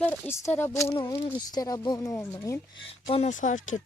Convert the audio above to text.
İster abone olun, ister abone olmayın. Bana fark etmez.